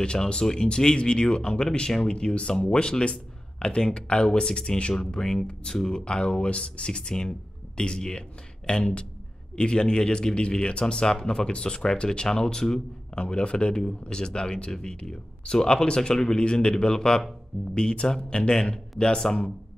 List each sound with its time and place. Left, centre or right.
0.0 s speech: left
4.6 s speech: left
5.1 s speech: left
11.4 s speech: left
16.3 s speech: left